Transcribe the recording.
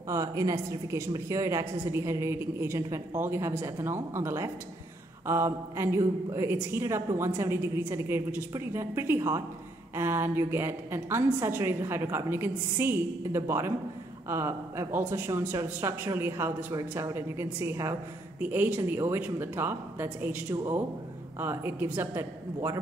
in esterification, but here it acts as a dehydrating agent when all you have is ethanol on the left. And it's heated up to 170 degrees centigrade, which is pretty, pretty hot, and you get an unsaturated hydrocarbon. You can see in the bottom, I've also shown sort of structurally how this works out, and you can see how the H and the OH from the top, that's H2O, it gives up that water.